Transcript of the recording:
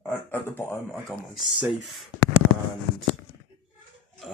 At the bottom I got my safe and.